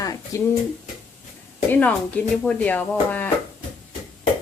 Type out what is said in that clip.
กิน พี่น้องกินอยู่ผู้เดียวเพราะว่า